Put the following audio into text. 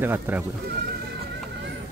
데 같더라고요.